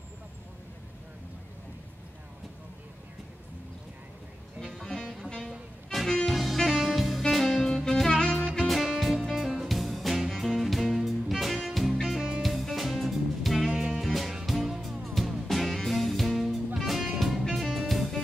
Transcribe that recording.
(no speech)